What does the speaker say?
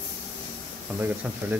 간다기가 참 잘.